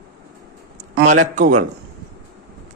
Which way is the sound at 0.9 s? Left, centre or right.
Right.